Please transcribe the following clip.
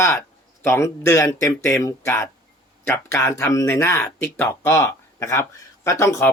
2 เดือนเต็มๆ กับการทำนายหน้า TikTok ก็นะครับ ก็ต้องขอ